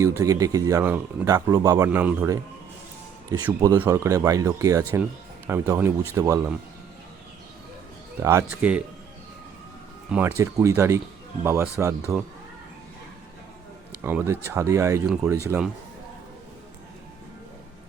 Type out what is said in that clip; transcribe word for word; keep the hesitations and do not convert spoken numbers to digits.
থেকে ডেকে জানা ডাকলো বাবার নাম ধরে যে সুব্রত সরকারের বাড়ির লোক কে আছেন। আমি তখনই বুঝতে পারলাম। তা আজকে মার্চের কুড়ি তারিখ, বাবার শ্রাদ্ধ। আমাদের ছাদে আয়োজন করেছিলাম।